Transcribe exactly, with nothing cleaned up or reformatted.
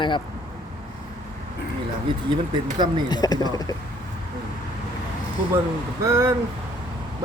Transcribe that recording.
นะครับ นี่แหละวิธีมันเป็นซ้ำนี่แหละพี่น้อง อืม ผู้เบิ่งก็เบิ่ง